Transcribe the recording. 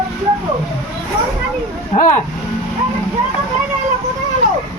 হ্যাঁ।